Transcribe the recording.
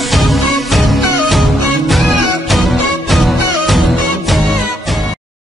(no speech)